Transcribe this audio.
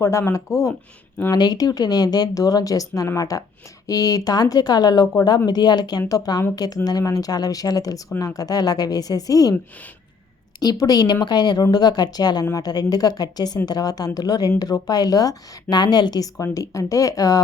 కూడా మనకు నెగిటివిటీ అనేది దూరం చేస్తుంది అనమాట. ఈ తాంత్రికాలలో కూడా మిరియాలకి ఎంతో ప్రాముఖ్యత ఉందని మనం చాలా విషయాలు తెలుసుకున్నాం కదా. ఇలాగ వేసేసి ఇప్పుడు ఈ నిమ్మకాయని రెండుగా కట్ చేయాలన్నమాట. రెండుగా కట్ చేసిన తర్వాత అందులో 2 రూపాయల నాణ్యాలు తీసుకోండి. అంటే